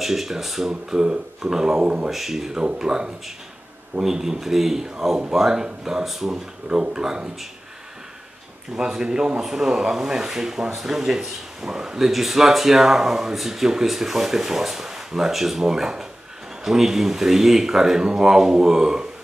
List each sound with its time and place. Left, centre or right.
0.0 s speech: centre
6.7 s speech: centre
8.7 s speech: centre